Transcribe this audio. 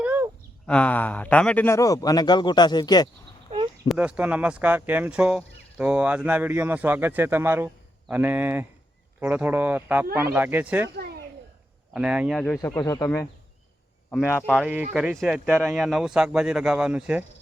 હા, ટામેટીનો રોપ અને ગલગોટા છે કે. દોસ્તો નમસ્કાર, કેમ છો? તો આજના વિડીયોમાં સ્વાગત છે તમારું. અને થોડો થોડો તાપ પણ લાગે છે. અને અહીંયા જોઈ શકો છો તમે, અમે આ પાળી કરી છે. અત્યારે અહીંયા નવું શાકભાજી લગાવવાનું છે.